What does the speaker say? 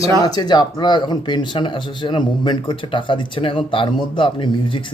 আছে যে আপনারা এখন পেনশন অ্যাসোসিয়েশনের মুভমেন্ট করছে, টাকা দিচ্ছে না, এখন তার মধ্যে আপনি মিউজিক।